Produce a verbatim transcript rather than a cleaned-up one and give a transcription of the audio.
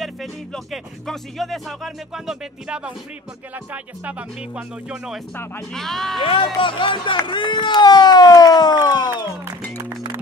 Feliz, lo que consiguió desahogarme cuando me tiraba un free, porque la calle estaba en mí cuando yo no estaba allí. ¡Tiempo, gente, ruido!